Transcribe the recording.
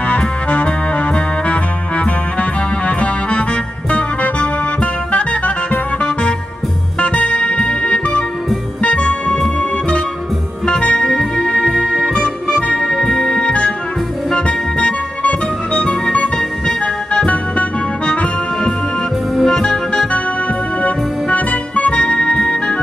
(no speech)